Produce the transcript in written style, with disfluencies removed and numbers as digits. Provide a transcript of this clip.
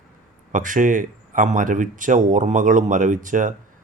പക്ഷേ ആ മരവിച്ച ഓർമ്മകളും മരവിച്ച.